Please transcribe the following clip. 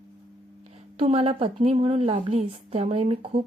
तू मला पत्नी म्हणून लाभलीस, त्यामुळे मी खूप.